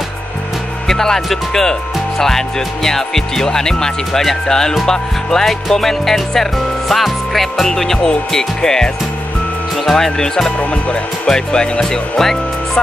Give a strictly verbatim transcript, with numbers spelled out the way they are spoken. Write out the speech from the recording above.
Kita lanjut ke selanjutnya, video anime masih banyak. Jangan lupa like, comment, and share, subscribe tentunya. Oke guys. Sama-sama yang Indonesia, Roman Korea. Bye bye, ngasih like.